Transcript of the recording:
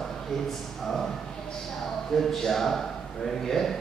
It's a. Good job. Very good.